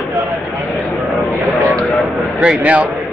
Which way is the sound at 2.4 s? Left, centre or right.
Right.